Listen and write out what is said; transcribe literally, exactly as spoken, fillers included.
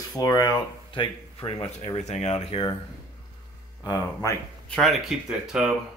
Floor out, take pretty much everything out of here. Uh, might try to keep that tub.